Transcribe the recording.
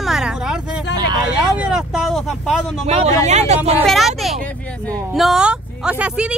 Allá hubiera estado zampado nomás. Espérate. No, o sea, sí.